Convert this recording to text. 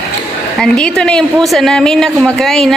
Andito na yung pusa namin na kumakain.